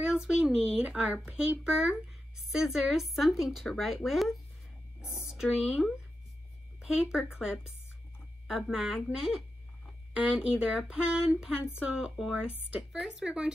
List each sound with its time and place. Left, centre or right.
0.0 s speech: centre